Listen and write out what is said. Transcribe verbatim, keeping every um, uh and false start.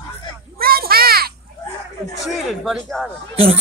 Red hat! He cheated, but he got it. Got a